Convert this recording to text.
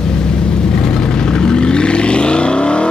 (no speech)